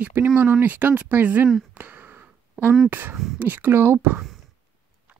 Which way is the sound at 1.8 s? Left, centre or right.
Right.